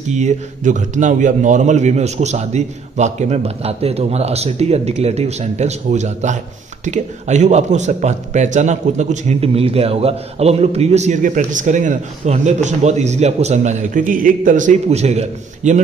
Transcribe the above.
की ये जो घटना हुई आप नॉर्मल वे में उसको शादी वाक्य में बताते हैं तो हमारा असर्टिव या डिक्लेरेटिव सेंटेंस हो जाता है। ठीक है, I hope आपको पहचाना कुछ ना कुछ हिंट मिल गया होगा। अब हम लोग प्रीवियस ईयर के प्रैक्टिस करेंगे ना तो 100% बहुत इजीली आपको समझ में आ जाएगा, क्योंकि एक तरह से ही पूछेगा। ये हमने।